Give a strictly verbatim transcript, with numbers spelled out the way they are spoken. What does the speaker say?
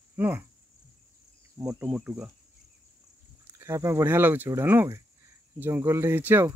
ନୁହଁ? ମୋଟ ମୋଟୁକା। ଖାଇବା ପାଇଁ ବଢ଼ିଆ ଲାଗୁଛି ଏଗୁଡ଼ା, ନୁହଁ କି? ଜଙ୍ଗଲରେ ହେଇଛି ଆଉ।